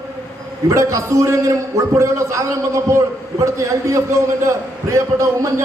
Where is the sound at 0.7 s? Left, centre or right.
Right.